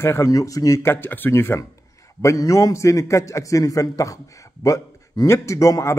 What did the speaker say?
Xeexal ñu suñuy kàcc ak suñuy fen, ba ñoom seeni kàcc ak seeni fen tax ba ñetti doomu aadama.